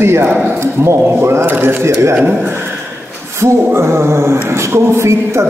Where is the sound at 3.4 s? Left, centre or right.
Right.